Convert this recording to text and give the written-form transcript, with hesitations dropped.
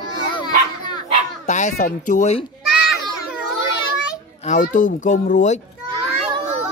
តែសូមជួយឲ្យទូលបង្គំរួច។